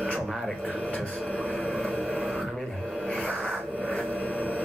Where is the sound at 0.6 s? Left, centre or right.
Centre.